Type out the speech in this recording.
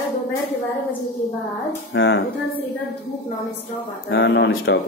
दोपहर के 12 बजे के बाद हाँ। उधर से इधर धूप नॉन स्टॉप आता है। हाँ, नॉन स्टॉप।